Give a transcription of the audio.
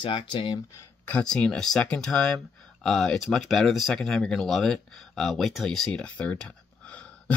Exact same cutscene a second time. It's much better the second time. You're going to love it. Wait till you see it a third time.